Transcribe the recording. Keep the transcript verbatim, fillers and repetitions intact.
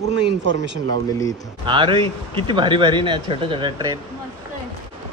पूर्ण इन्फॉर्मेशन लावलेली इथं. अरे, किती भारी भारी ना छोट्या छोट्या ट्रेन. मस्त आहे.